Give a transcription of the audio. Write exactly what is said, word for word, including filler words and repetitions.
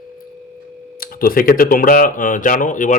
তো সেক্ষেত্রে তোমরা জানো এবার।